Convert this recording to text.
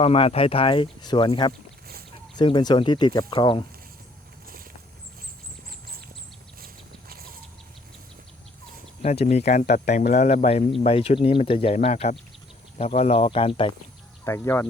ก็มาท้ายๆสวนครับ ซึ่งเป็นโซนที่ติดกับคลอง น่าจะมีการตัดแต่งไปแล้วและใบชุดนี้มันจะใหญ่มากครับ แล้วก็รอการแตกยอด